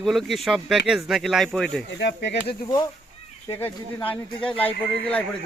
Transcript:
এগুলো কি সব প্যাকেজ নাকি লাইভ ওয়েটে? এটা প্যাকেজে দিব, প্যাকেজ যদি না নিতে যায় লাইভ করে।